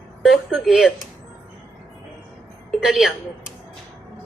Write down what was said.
Português. Italiano.